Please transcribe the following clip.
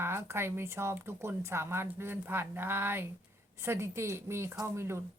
ใครไม่ชอบทุกคนสามารถเลื่อนผ่านได้ สถิติมีเข้ามีหลุด